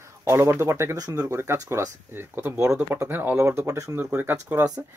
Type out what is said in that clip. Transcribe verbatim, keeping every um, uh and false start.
All over dupatta কিন্তু সুন্দর করে কাজ করা আছে। এই কত বড় দোপাট্টা দেখেন, অল ওভার দোপাট্টা সুন্দর করে কাজ করা আছে।